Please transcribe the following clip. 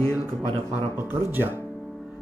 Kepada para pekerja.